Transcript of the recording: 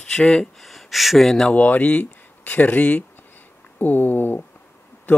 شوێنەواری کڕی و.